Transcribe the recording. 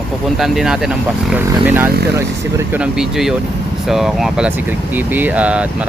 Pupuntahan din natin ang bus terminal, pero isisiparate ko ng video yon. So ako nga pala si Greg TV at